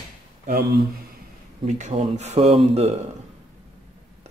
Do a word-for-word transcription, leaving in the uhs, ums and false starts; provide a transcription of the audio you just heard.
Um, we confirm the